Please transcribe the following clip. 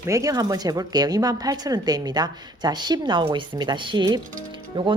외경 한번 재볼게요. 28,000원대입니다. 자, 10 나오고 있습니다. 10. 요거는.